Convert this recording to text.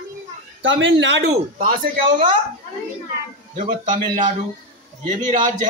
तमिलनाडु। ता से क्या होगा? देखो तमिलनाडु, ये भी राज्य।